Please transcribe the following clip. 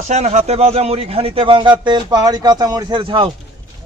আসেন, হাতে বাজা মুড়ি, ঘানিতে ভাঙ্গা তেল, পাহাড়ি কাঁচামরিচের ঝাল।